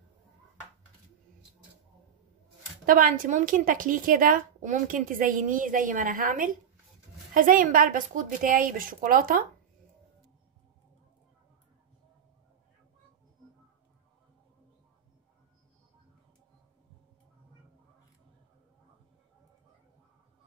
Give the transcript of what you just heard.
طبعا انت ممكن تاكليه كده وممكن تزينيه زي ما أنا هعمل. هزين بقى البسكوت بتاعي بالشوكولاتة.